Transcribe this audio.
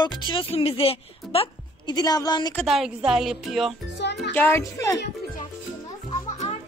Korkutuyorsun bizi. Bak İdil ablan ne kadar güzel yapıyor. Sonra Gördün mü? Yapacaksınız ama artık.